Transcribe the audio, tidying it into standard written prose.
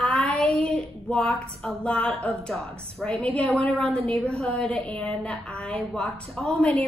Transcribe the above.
I walked a lot of dogs, right? Maybe I went around the neighborhood and I walked all my